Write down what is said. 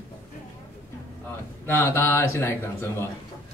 啊，那大家先来个掌声吧。